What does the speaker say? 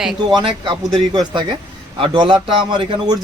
কিন্তু অনেক আপুদের রিকোয়েস্ট থাকে। আর ডলারটা আমার এখানে।